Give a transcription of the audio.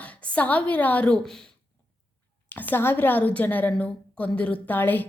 ಸಾವಿರಾರು ಸಾವಿರಾರು ಜನರನ್ನು ಕೊಂದಿರುತ್ತಾಳೆ.